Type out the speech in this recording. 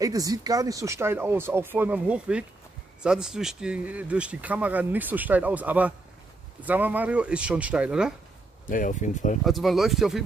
Ey, das sieht gar nicht so steil aus. Auch vorhin beim Hochweg sah das durch die Kamera nicht so steil aus. Aber sag mal, Mario, ist schon steil, oder? Ja, auf jeden Fall. Also man läuft hier auf jeden